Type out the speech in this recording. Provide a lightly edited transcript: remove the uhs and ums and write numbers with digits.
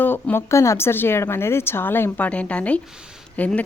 మొక్కను అబ్జర్వ్ చేయడం అనేది చాలా ఇంపార్టెంట్ అండి.